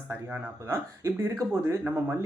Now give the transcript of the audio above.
சரியான ஆப்பு தான். இப்படி இருக்கும்போது நம்ம மல்லி.